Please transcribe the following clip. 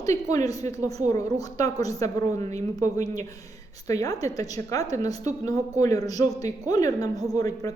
Жовтий колір світлофору, рух також заборонений. Ми повинні стояти та чекати наступного кольору. Жовтий колір нам говорить про